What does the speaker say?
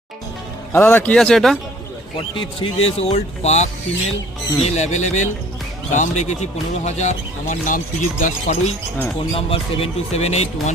আর দাদা কি আছে এটা? 43 days old, pug female, male available. দাম রেখেছি 15,000। আমার নাম সুজিত দাস পাড়ুই। Phone number 72781।